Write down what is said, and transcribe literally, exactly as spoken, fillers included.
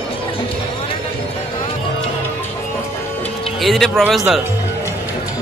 ଏଇଦିଟେ ପ୍ରବେଶ ଦ୍ୱାର।